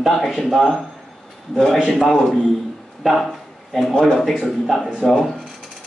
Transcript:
Dark action bar, the action bar will be dark and all your text will be dark as well.